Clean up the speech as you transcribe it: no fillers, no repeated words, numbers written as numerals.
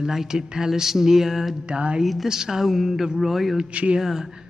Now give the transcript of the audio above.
Lighted palace near died the sound of royal cheer.